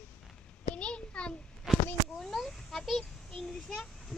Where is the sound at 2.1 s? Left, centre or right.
Centre.